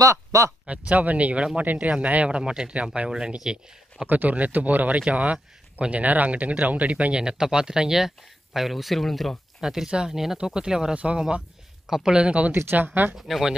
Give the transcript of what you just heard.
வா வா. கச்சா இன்னைக்கு விட மாட்டேன்றியா, மேய விட மாட்டேன்றியான் பய உள்ள. இன்னைக்கு பக்கத்து ஒரு நெத்து போகிற வரைக்கும் கொஞ்சம் நேரம் அங்கிட்டு இங்கிட்டு ரவுண்ட் அடிப்பாங்க. நெத்தை பார்த்துட்டாங்க பயவில் உசுறு விழுந்துரும். நான் திருச்சா, நீ என்ன தூக்கத்திலே வர சோகமா? கப்பல் எதுவும் கவுந்துருச்சா? ஆ, இன்னும் கொஞ்சம்.